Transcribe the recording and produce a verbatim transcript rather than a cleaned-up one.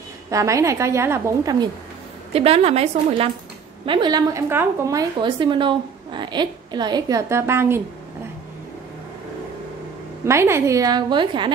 Và máy này có giá là bốn trăm nghìn. Tiếp đến là máy số mười lăm. Máy mười lăm em có một con máy của Shimano ét lờ ét giê tê ba nghìn. Máy này thì với khả năng